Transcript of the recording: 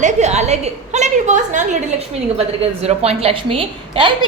அழகு அழகு. Hello viewers, நாங்களோட Lakshmi, நீங்கள் பார்த்துருக்கிறது 0 பாயிண்ட் லக்ஷ்மி. எல்பி.